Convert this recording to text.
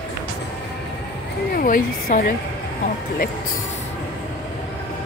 ये वही सारे कॉम्प्लेक्स।